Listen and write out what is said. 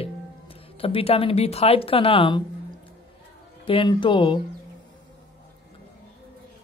तो vitamin B5 का नाम पेंटो।